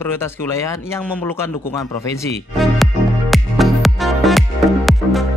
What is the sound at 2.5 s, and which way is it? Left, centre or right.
Music, centre.